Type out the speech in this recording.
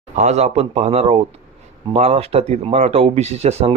आज आपण पाहणार आहोत महाराष्ट्रातील मराठा ओबीसीच्या संघ.